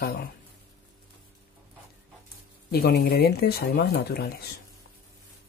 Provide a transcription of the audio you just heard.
Y con ingredientes además naturales.